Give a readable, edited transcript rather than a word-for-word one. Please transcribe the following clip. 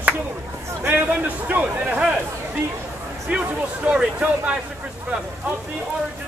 Chivalry. They have understood and heard the beautiful story told by Sir Christopher of the origin.